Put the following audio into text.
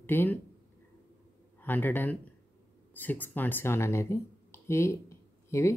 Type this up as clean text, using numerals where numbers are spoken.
1506.7 అనేది ఇవి.